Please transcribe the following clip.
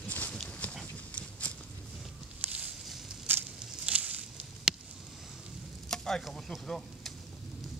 Ai, como sufro.